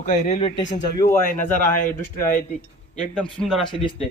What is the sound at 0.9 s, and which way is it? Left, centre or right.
Speech, centre.